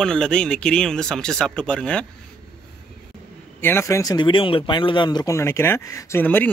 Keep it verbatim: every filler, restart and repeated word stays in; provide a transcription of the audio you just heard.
நல்லது. இந்த கீரையும் வந்து சமைச்சு சாப்பிட்டு பாருங்கள். ஏன்னா ஃப்ரெண்ட்ஸ், இந்த வீடியோ உங்களுக்கு பயனுள்ளதாக இருந்திருக்கும்னு நினைக்கிறேன். ஸோ இந்த மாதிரி.